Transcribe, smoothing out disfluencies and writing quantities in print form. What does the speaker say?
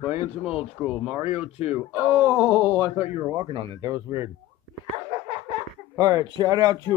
Playing some old school Mario 2. Oh, I thought you were walking on it. That was weird. All right, shout out to